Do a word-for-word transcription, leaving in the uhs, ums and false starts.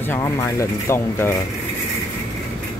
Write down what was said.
想要买冷冻的。